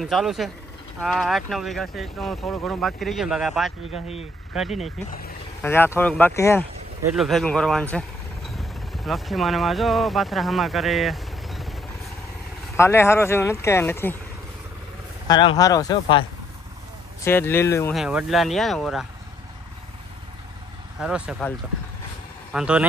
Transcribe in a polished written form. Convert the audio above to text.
ચાલુ છે. આ 8-9 વીઘા છે, એટલું થોડું ઘણું બાકી રહી ગયું. બાકી આ 5 વીઘા કાઢી નાખ્યું. હજી આ થોડુંક બાકી છે, એટલું ભેગું કરવાનું છે. લખી માનમાં જો પાથરા હામા કરે. ફાલે સારો છે, એવું નથી કે નથી, આરામ સારો છે. ફાલ સેજ લીલું હું હે વડલા ની ને ઓરા સારો છે ફાલ તો, વાંધો નહીં.